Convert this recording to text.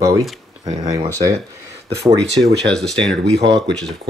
Bowie, depending on how you want to say it. The 42, which has the standard Weehawk, which is of